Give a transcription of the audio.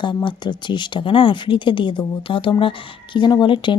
মাত্র 30 টাকা, না ফ্রিতে দিয়ে দেবো। তাও তোমরা কী যেন বলে ট্রেন।